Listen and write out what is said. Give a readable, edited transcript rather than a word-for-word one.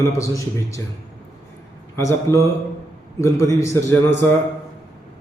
मनापासून शुभेच्छा. आज आपलं गणपती विसर्जनाचा.